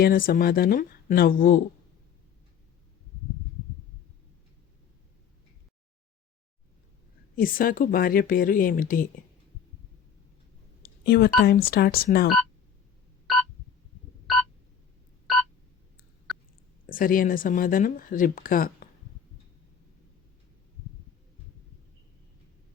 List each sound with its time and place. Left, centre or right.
0.0 s speech: left
7.3 s speech: left
11.0 s speech: left
16.3 s burping: centre
16.9 s speech: left